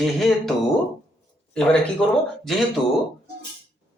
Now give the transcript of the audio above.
যেহেতু, এবারে কি করব? যেহেতু।